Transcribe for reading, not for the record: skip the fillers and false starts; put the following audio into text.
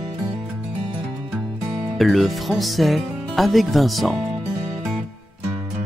Le français avec Vincent.